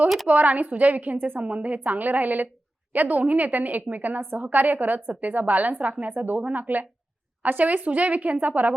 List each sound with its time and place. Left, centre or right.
0.3 s a woman's voice: right